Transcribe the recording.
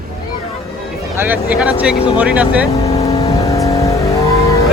আর guys, এখানে হচ্ছে কিছু হরিণ আছে।